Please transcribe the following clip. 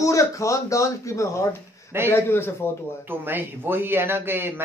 पूरे खानदान की में हार्ट अटैक की वजह से फौत हुआ है। तो मैं वही है ना कि।